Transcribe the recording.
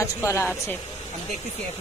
কাজ করা আছে।